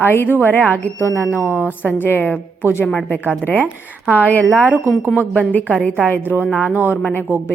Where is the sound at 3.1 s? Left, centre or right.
Left.